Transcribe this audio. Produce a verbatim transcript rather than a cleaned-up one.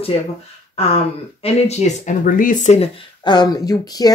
Um, energies and releasing um, you can.